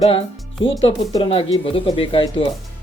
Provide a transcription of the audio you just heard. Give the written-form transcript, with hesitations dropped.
ಸೂತಪುತ್ರನಾಗಿ ಬದುಕಬೇಕಾಯಿತು.